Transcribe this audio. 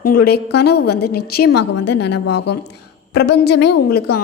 உங்களுடைய கனவு வந்து நிச்சயமாக வந்து நனவாகும். பிரபஞ்சமே உங்களுக்கு.